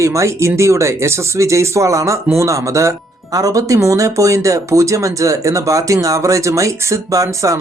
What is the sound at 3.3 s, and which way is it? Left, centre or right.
Speech, right.